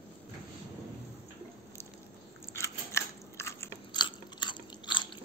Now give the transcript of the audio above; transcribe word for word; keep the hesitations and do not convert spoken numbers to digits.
(no speech)